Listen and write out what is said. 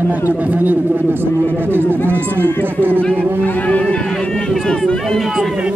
Thomas Fournier, le pilote de Samuel Baptiste, pour l'instant, il porte le numéro 1, parce que c'est Alex.